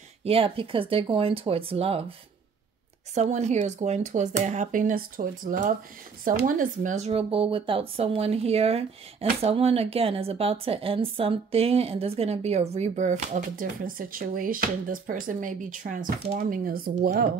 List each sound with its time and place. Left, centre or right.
0.2 s speech: right
3.2 s speech: right